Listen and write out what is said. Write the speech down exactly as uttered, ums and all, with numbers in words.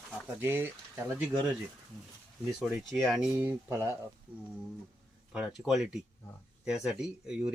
आता जे त्याला जी गरज आहे निसोडीची आणि फळा अं, फळाची क्वालिटी, हा. त्यासाठी युरिया.